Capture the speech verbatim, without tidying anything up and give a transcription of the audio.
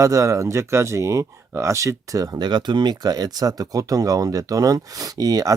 언제까지 אשית 내가 둡니까? את צרת 고통 가운데 또는 이.